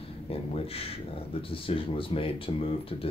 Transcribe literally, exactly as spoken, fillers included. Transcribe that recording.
in which uh, the decision was made to move to